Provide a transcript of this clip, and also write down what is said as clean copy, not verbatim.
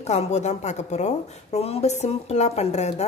Combo தான் பார்க்க போகிறோம். ரொம்ப சிம்பிளாக பண்ணுறது தான்.